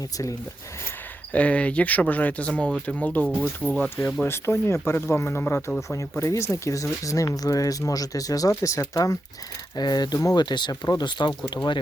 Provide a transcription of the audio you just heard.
Циліндр. Якщо бажаєте замовити в Молдову, Литву, Латвію або Естонію, перед вами номера телефонів перевізників, з ним ви зможете зв'язатися та домовитися про доставку товарів.